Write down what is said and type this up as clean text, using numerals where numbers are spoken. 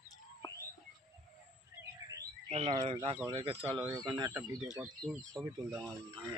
Hello, রাখো, রেখে চলো। ওখানে একটা ভিডিও কর, ছবি তুলতে আমার।